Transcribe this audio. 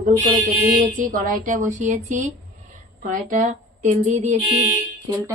গোল করে কেটে নিয়েছি, কড়াইটা বসিয়েছি, কড়াইটা তেল দিয়ে দিয়েছি, তেলটা।